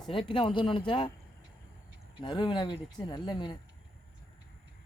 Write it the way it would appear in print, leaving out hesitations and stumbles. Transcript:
சிலேப்பி தான் வந்துன்னு நினச்சா நறுவு மீனாக போயிடுச்சு. நல்ல மீன்.